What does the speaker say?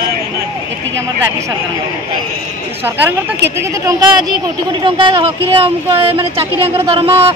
ଏତିକି ଆମର ଦାବି ସରକାରଙ୍କର। ସରକାରଙ୍କର ତ କେତେ କେତେ ଟଙ୍କା ଆଜି କୋଟି କୋଟି ଟଙ୍କା ହକିରେ ଅମୁକ ମାନେ ଚାକିରିଆଙ୍କର ଦରମା।